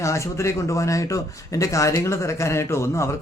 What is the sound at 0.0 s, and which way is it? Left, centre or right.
Speech, left.